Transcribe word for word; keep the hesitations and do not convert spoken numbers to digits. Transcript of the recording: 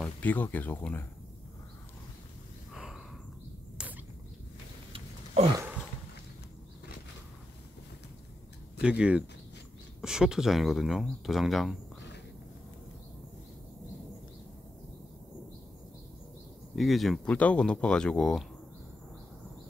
아, 비가 계속 오네. 여기 쇼트장이거든요. 도장장. 이게 지금 뿔따구가 높아가지고.